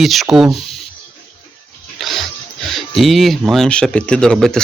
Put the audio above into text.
Пічку. І маємо ще піти доробити.